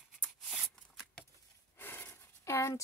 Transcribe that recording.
And